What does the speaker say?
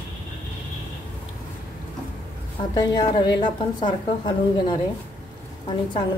आता या रव्याला पण सारखं हलवून घेणार आहे आणि चांगलं.